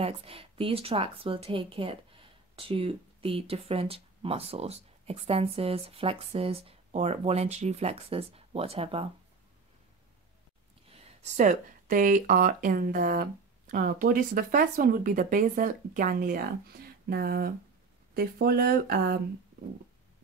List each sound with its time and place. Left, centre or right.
0.0 s speech: right
10.9 s speech: right